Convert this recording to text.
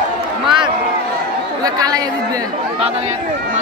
মার কালাই দিবে।